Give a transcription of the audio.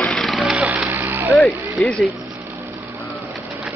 Hey, easy.